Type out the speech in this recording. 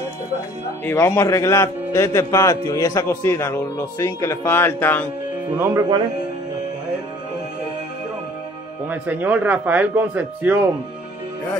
Y vamos a arreglar este patio y esa cocina, los zinc que le faltan. ¿Su nombre cuál es? Rafael Concepción. Con el señor Rafael Concepción.